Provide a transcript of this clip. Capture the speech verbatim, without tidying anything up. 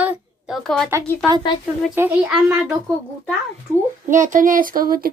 Dookoła taki pasek, wiecie? Ej, a ma do koguta? Tu? Nie, to nie jest kogut.